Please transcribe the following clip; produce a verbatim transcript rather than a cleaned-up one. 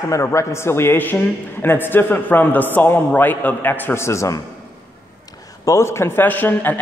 Sacrament of reconciliation, and it's different from the solemn rite of exorcism. Both confession and